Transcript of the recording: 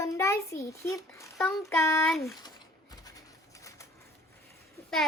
นได้สีที่ต้องการ แต่